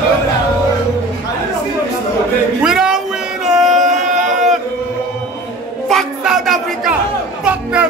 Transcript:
We don't win! Oh! Fuck South Africa! Fuck them!